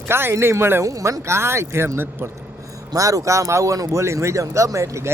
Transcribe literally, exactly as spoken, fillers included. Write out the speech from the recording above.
કાંઈ નહીં મળે, હું મને કાંઈ ફેર નથી પડતો. મારું કામ આવવાનું, બોલીને વહી જાવ, ગમે એટલી.